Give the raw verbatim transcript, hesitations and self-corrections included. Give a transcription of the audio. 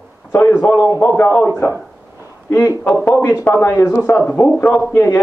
Co jest wolą Boga Ojca. I odpowiedź Pana Jezusa dwukrotnie jest.